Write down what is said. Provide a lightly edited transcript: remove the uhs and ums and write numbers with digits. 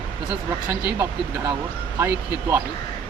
तसंच वृक्षांच्याही बाबतीत घडावं, हा एक हेतू आहे.